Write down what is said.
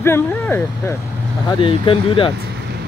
Vim, hey, aha deɛ, you can do that.